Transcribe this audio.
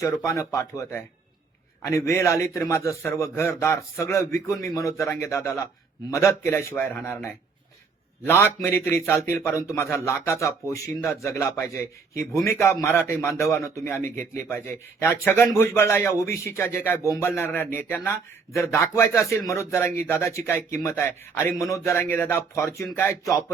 रूपानं पाठवत आहे आणि वेळ आली तर माझं सर्व घरदार सगळं विकून मी मनोज जरांगे दादाला मदत केल्याशिवाय राहणार नाही. लाख मेली तरी चालतील, परंतु माझा लाखाचा पोशिंदा जगला पाहिजे. ही भूमिका मराठी बांधवांना तुम्ही आम्ही घेतली पाहिजे. या छगन भुजबळला, या ओबीसीच्या जे काय बोंबलणाऱ्या नेत्यांना जर दाखवायचं असेल मनोज जरांगे दादाची काय किंमत आहे. अरे, मनोज जरांगे दादा फॉर्च्यून काय चॉपर.